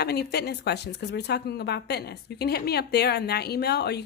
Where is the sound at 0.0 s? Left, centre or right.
Left.